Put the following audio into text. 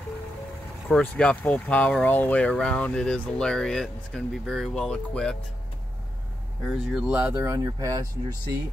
Of course, you got full power all the way around. It is a Lariat. It's going to be very well equipped. There's your leather on your passenger seat.